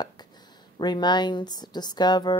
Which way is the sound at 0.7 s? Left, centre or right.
Centre.